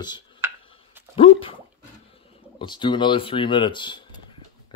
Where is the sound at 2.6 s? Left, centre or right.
Centre.